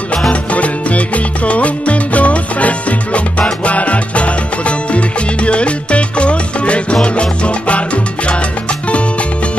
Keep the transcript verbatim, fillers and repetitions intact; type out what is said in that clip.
Con el negrito Mendoza, el ciclón pa' guarachar. Con don Virgilio el Pecoso, que es goloso pa' rumbear.